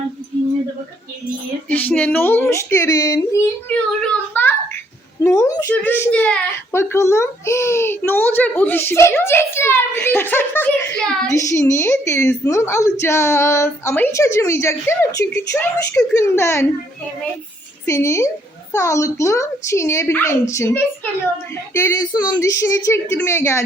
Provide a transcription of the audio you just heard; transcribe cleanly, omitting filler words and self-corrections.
Yine de bakıp geleyim. Dişine ne olmuş Derin? Bilmiyorum bak. Ne olmuş dişine? Bakalım. Hii, ne olacak o dişi biliyor musun? Çekecekler bir de çekecekler. Dişini Derin Su'nun alacağız. Ama hiç acımayacak değil mi? Çünkü çürümüş kökünden. Evet. Senin sağlıklı çiğneyebilmen için. Ses geliyor bana. Derin Su'nun dişini çektirmeye geldik.